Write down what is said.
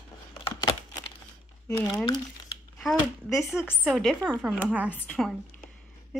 And how this looks so different from the last one.